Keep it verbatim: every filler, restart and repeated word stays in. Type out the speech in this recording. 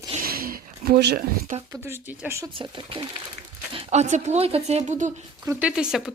Боже, так, подождіть, а що це таке? А, це плойка, це я буду крутитися.